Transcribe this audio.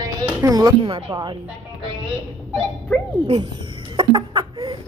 Look at my body. Second grade. Free.